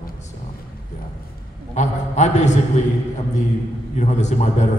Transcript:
So, yeah. I basically am the, you know how they say my better